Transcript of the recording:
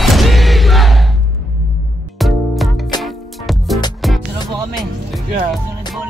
Ito na po kami. Susunod po.